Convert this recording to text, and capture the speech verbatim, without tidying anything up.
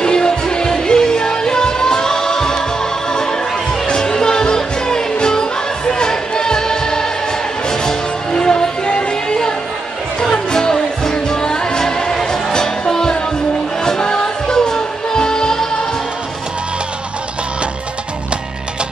Yo quería llorar, mas no tengo más que hacer. Yo quería cuando se fue, pero nunca más tu amor.